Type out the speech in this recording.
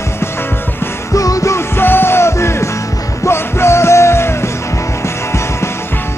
Tudo sob controle.